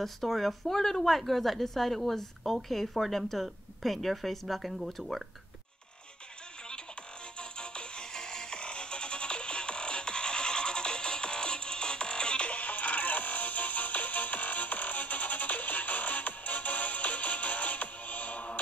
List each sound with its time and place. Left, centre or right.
0.0 s a woman's voice: centre
7.3 s music: left